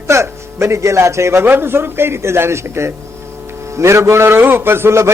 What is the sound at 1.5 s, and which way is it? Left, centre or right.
Speech, right.